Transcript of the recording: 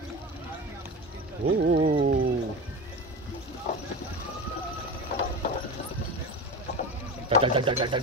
오.